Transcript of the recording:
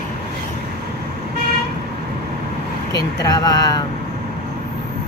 Que entraba.